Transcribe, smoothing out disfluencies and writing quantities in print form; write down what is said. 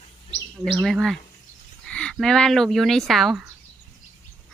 เดี๋ยวแม่ว่าน แม่ว่านหลบอยู่ในเสา